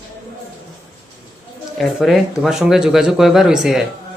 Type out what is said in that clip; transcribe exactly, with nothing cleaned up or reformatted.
এরপরে তোমার সঙ্গে যোগাযোগ কয়বার হয়েছে?